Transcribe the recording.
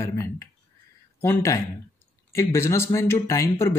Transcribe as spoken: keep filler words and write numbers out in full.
On time. एक businessman जो time पर।